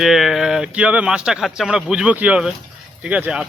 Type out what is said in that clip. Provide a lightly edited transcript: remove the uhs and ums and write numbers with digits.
যে কীভাবে মাছটা খাচ্ছে আমরা বুঝবো কীভাবে, ঠিক আছে। আর